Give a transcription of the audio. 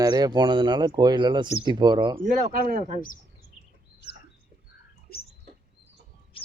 நிறைய போனதுனால கோயிலெல்லாம் சுற்றி போகிறோம். இல்லை, உட்கார முடியாது சாமி.